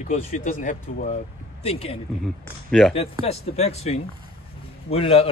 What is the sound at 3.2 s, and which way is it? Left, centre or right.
Speech, left.